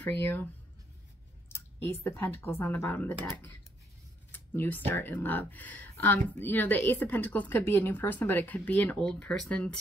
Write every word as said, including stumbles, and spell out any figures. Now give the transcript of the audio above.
For you. Ace of Pentacles on the bottom of the deck. New start in love. Um, you know, the Ace of Pentacles could be a new person, but it could be an old person.